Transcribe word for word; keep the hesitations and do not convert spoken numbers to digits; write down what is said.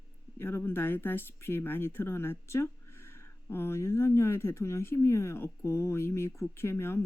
여러분도 알다시피 많이 드러났죠? 어, 윤석열 대통령 힘이 없고 이미 국회면.